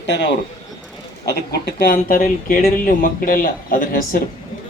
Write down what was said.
ಅವರು. ಅದಕ್ಕೆ ಗುಟ್ಕ ಅಂತಾರೆ. ಇಲ್ಲಿ ಕೇಳಿರಲಿ ನೀವು ಮಕ್ಕಳೆಲ್ಲ ಅದ್ರ ಹೆಸರು.